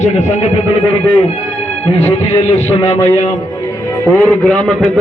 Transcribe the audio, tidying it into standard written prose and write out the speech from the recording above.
సంఘ పెద్దల కొరకు మేము స్తుతి చెల్లిస్తున్నామయ్యా. ఊరు గ్రామ పెద్ద.